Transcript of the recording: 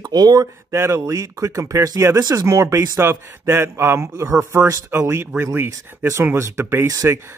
Or that Elite quick comparison. Yeah, this is more based off that her first Elite release. This one was the basic.